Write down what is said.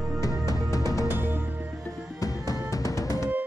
(no speech)